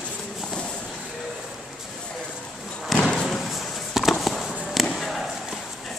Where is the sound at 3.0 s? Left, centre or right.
Centre.